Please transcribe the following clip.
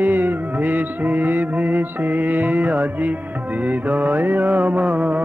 ভেসে ভেসে আজি হৃদয় আমার।